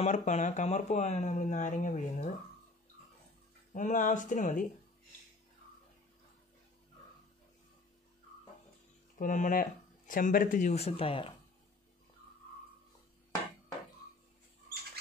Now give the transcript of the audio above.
കമർപ്പാണ്. ആ കമർപ്പ് പോകാനാണ് നമ്മൾ നാരങ്ങ പിഴിയുന്നത്. നമ്മൾ ആവശ്യത്തിന് മതി. ഇപ്പോൾ നമ്മുടെ ചെമ്പരത്തി ജ്യൂസ് തയ്യാർ.